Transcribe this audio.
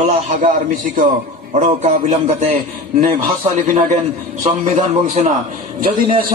Haga ar misi ko, odo ka bilom kate ne bhasa lipi nagen sombidhan bung sena. Jodi ne